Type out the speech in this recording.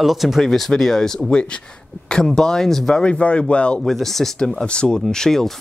A lot in previous videos, which combines very, very well with the system of sword and shield.